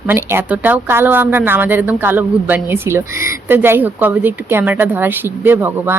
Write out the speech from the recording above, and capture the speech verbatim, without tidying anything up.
মানে এতটাও কালো আমরা না, আমাদের একদম কালো ভূত বানিয়েছিল। তো যাই হোক, কবে যে একটু ক্যামেরাটা ধরা শিখবে ভগবান।